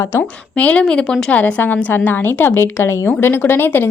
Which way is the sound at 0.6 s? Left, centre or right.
Left.